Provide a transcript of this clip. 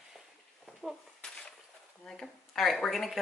You like them? All right, we're gonna go.